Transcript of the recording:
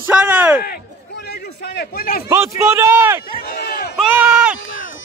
Dušane! Pod spodek! Pojď!